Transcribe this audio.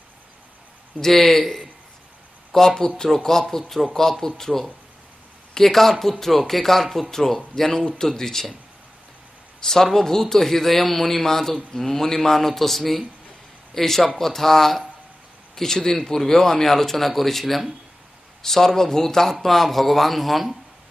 যে কপুত্র কপুত্র কপুত্র, কে কার পুত্র কে কার পুত্র, যেন উত্তর দিচ্ছেন। সর্বভূত হৃদয়ম মুনিমানতস্মি, এইসব কথা কিছুদিন পূর্বেও আমি আলোচনা করেছিলাম। সর্বভূতাত্মা ভগবান হন।